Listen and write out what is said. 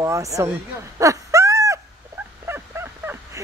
Awesome. Yeah, there you go.